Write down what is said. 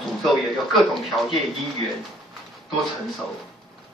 诅咒业，要各种条件因缘都成熟。